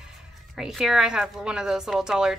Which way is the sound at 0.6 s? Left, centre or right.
Centre.